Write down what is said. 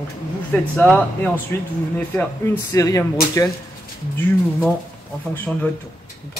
Donc, vous faites ça et ensuite vous venez faire une série unbroken du mouvement en fonction de votre tour.